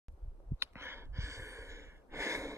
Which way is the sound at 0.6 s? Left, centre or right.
Right.